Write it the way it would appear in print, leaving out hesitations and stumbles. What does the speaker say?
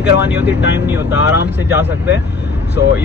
करवानी होती, टाइम नहीं होता, आराम से जा सकते हैं। सो।